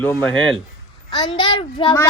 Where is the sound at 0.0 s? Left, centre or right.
Centre.